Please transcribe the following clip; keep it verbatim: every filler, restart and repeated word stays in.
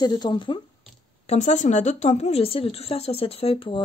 De tampons. Comme ça, si on a d'autres tampons, j'essaie de tout faire sur cette feuille pour